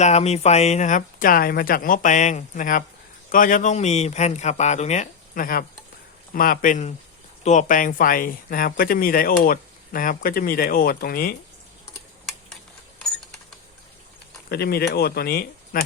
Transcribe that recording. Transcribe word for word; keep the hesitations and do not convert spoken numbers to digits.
ลามีไฟนะครับจ่ายมาจากหม้อแปลงนะครับ ก็จะต้องมีแผ่นคาปาตรงเนี้ยนะครับ มาเป็นตัวแปลงไฟนะครับ ก็จะมีไดโอดนะครับ ก็จะมีไดโอดตรงนี้ ก็จะมีไดโอดตัวนี้นะ